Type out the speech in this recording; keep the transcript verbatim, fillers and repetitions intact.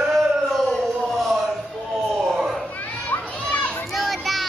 Yellow one four.